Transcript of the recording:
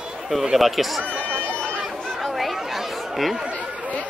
会不会给他 kiss？ Alright. 嗯。